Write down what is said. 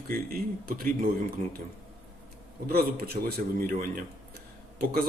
І потрібно увімкнути. Одразу почалося вимірювання. Показав.